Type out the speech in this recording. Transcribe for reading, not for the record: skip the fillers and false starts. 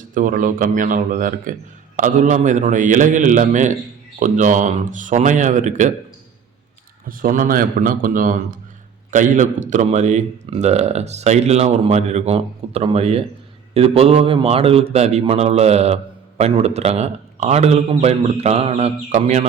ஓரளவு கம்மியான அளவில் தான் இருக்குது. அதுவும் இல்லாமல் இதனுடைய இலைகள் எல்லாமே கொஞ்சம் சொனையாகவே இருக்குது. சொனைனா எப்படின்னா கொஞ்சம் கையில் குத்துற மாதிரி, இந்த சைட்லலாம் ஒரு மாதிரி இருக்கும் குத்துற மாதிரியே. இது பொதுவாகவே மாடுகளுக்கு தான் அதிகமான அளவில் பயன்படுத்துகிறாங்க. ஆடுகளுக்கும் பயன்படுத்துகிறாங்க, ஆனால் கம்மியான.